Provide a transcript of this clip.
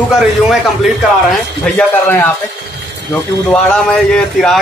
का resume complete करा रहे हैं भैया, कर रहे हैं यहाँ पे, जो कि उदवाड़ा में ये तिराहा